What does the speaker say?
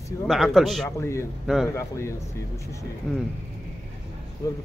ما عقلش. عقليا، عقليا السيد ماشي شي.